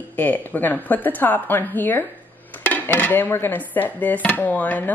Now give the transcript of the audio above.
it. We're gonna put the top on here, and then we're gonna set this on.